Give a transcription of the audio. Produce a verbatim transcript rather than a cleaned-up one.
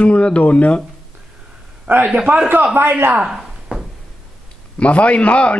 Sono una donna. Eh, Dio porco, vai là! Ma fai male!